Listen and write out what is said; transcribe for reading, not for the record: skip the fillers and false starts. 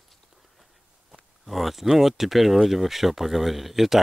Вот. Ну вот теперь вроде бы все поговорили. Итак.